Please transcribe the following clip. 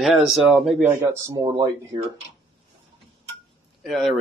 It has, maybe I got some more light here. Yeah, there we